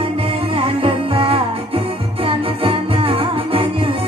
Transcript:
Dengan domba sama-sama.